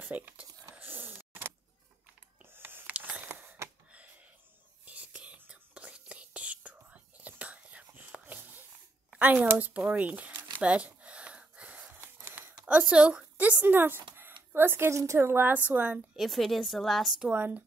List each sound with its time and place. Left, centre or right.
0.0 s speech: right
0.7 s a sound: right
2.5 s a sound: right
3.9 s a sound: right
4.8 s whispering: right
9.2 s speech: right
9.9 s crumpling: right
10.6 s gasp: centre
11.9 s a sound: right
12.6 s a woman's voice: right
13.7 s a woman's voice: right
16.2 s a woman's voice: centre
17.3 s speech: right